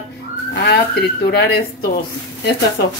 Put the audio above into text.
A triturar estas hojas.